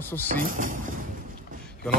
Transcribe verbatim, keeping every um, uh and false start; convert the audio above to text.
Also see, you can